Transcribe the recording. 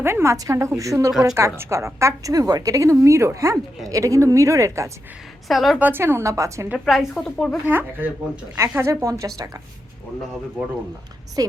মাঝখানটা খুব সুন্দর করে কাজ করা, কাটচুপি ওয়ার্ক। এটা কিন্তু মিরর, হ্যাঁ, এটা কিন্তু মিররের কাজ। সালোয়ার পাচ্ছেন, ওড়না পাচ্ছেন। এটা প্রাইস কত পড়বে? হ্যাঁ, 1050। 1050 টাকা। ওড়না হবে বড় ওড়না। সেম।